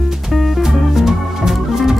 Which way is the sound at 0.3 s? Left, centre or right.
Centre.